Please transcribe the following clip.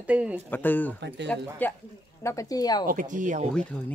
ตือ ปะตือ ปะตือ ดอกกระเจียว โอกระเจียว อุ้ยเธอ